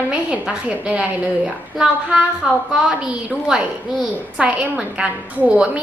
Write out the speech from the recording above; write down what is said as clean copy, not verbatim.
มันไม่เห็นตะเข็บใดๆเลยอะเราผ้าเขาก็ดีด้วยนี่ไซส์ M เหมือนกันโหมี